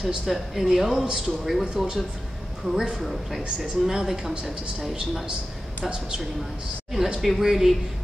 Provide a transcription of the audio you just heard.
That in the old story were thought of peripheral places, and now they come centre stage, and that's what's really nice. You know, let's be really